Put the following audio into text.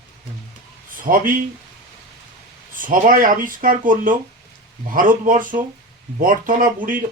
সবই সবাই আবিষ্কার করলেও ভারতবর্ষ বটতলা বুড়ির।